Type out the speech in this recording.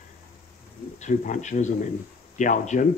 Two punches and then Diao Jin.